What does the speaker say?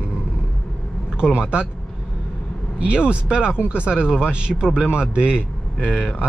colmatat. Eu sper acum că s-a rezolvat și problema de